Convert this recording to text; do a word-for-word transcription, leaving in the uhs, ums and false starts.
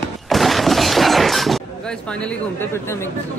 Guys finally घूमते फिरते हम एक।